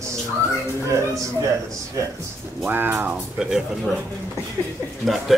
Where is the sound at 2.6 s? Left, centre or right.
Right.